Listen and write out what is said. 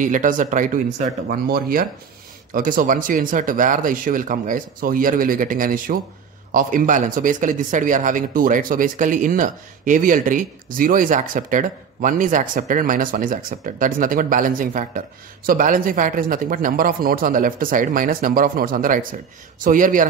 Let us try to insert one more here. Okay, so once you insert, where the issue will come, guys. So here we will be getting an issue of imbalance. So basically this side we are having 2, right? So basically in AVL tree, 0 is accepted, 1 is accepted, and -1 is accepted. That is nothing but balancing factor. So balancing factor is nothing but number of nodes on the left side minus number of nodes on the right side. So here we are